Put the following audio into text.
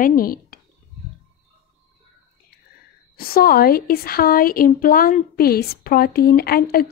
Need. Soy is high in plant-based protein and a